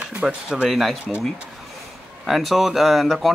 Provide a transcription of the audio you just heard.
But it's a very nice movie. And so the